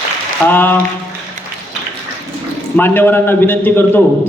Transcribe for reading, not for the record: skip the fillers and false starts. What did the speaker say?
मान्यवरांना विनंती करतो.